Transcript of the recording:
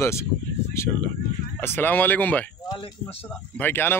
इंशाअल्लाह। अस्सलाम वालेकुम भाई। वालेकुम अस्सलाम। भाई क्या नाम?